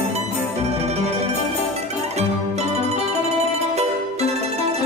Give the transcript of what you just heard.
(no speech)